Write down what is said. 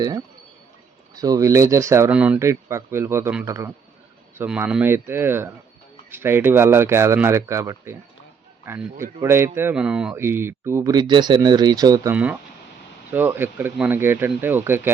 So villagers ఎవరైనా ఉంటే ఇటు పక్క వెళ్ళిపోతుంటారు. సో మనమైతే స్ట్రైట్గా వెళ్ళాలి కేదార్నాథ్కి కాబట్టి. అండ్ ఎప్పుడైతే మనం ఈ 2 బ్రిడ్జెస్ అనేది రీచ్ అవుతామో, సో ఇక్కడికి మనకి ఏంటంటే ఒకే.